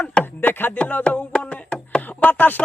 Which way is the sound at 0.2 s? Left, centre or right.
Left.